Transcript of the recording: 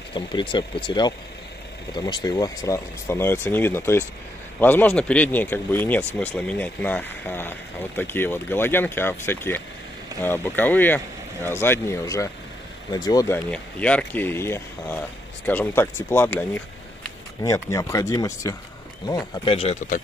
Там прицеп потерял, потому что его сразу становится не видно. То есть, возможно, передние как бы и нет смысла менять на вот такие вот галогенки, а всякие боковые, задние уже на диоды, они яркие и, скажем так, тепла для них нет необходимости. Но, опять же, это такой.